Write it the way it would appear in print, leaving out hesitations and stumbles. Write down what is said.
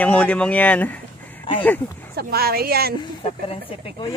Yung huli mong yan. Ay, Sa pare yan. Sa prinsipe ko.